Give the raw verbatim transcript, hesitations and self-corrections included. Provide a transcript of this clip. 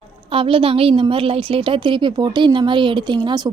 அவ்வளோதாங்க. இந்த மாதிரி லைட் லைட்டாக திருப்பி போட்டு இந்த மாதிரி எடுத்திங்கன்னா.